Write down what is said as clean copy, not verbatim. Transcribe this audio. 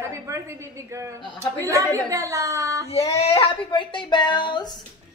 Happy birthday, baby girl. We love Happy birthday, you, Bella. Yay! Happy birthday, Bells!